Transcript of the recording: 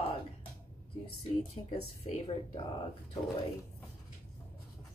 Do you see Tinka's favorite dog toy?